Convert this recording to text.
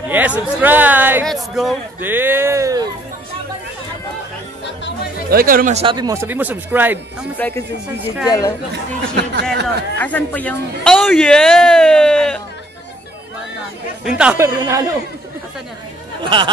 Yes, subscribe! Let's go! Dude. O, ikaw naman sabi mo subscribe. Subscribe ka sa DJ Jello. DJ Jello. Asan po yung Oh yeah! Yung tower nanalo. Asan yun?